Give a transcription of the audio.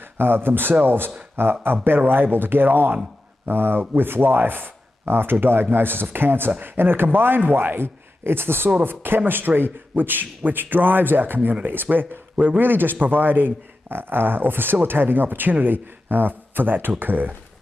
Themselves are better able to get on with life after a diagnosis of cancer. In a combined way, it's the sort of chemistry which drives our communities. We're really just providing or facilitating opportunity for that to occur.